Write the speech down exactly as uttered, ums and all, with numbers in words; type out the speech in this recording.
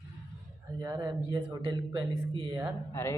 अरे यार M G S hotel palace की है यार। अरे।